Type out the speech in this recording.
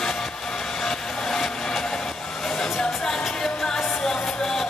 Sometimes I kill myself.